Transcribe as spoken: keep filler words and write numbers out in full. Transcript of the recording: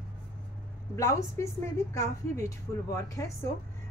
Blouse piece में भी काफ़ी ब्यूटीफुल वर्क है। सो।